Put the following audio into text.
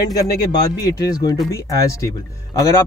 करने के बाद भी it is going to be as stable. अगर आप